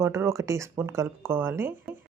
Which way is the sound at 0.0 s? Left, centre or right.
Centre.